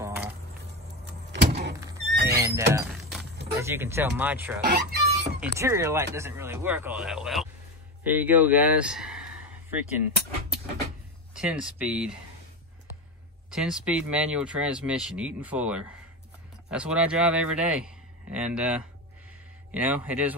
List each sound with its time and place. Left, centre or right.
0.0 s vehicle: centre
1.3 s power windows: right
1.8 s music: centre
2.7 s a sound: centre
3.5 s speech: centre
4.6 s a sound: right
5.6 s speech: centre
9.7 s a sound: centre
11.3 s speech: centre
13.5 s speech: centre